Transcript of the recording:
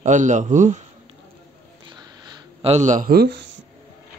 Allahu. Allahu.